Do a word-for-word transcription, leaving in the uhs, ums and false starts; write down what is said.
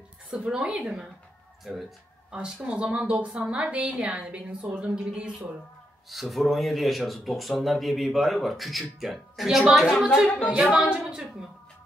sıfır on yedi mi? Evet. Aşkım o zaman doksanlar değil yani. Benim sorduğum gibi değil soru. sıfır on yedi yaş arası doksanlar diye bir ibare var. Küçükken. Küçükken. Yabancı mı Türk mü? Yabancı mı Türk mü?